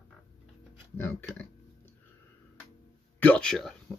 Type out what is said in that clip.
Okay. Gotcha.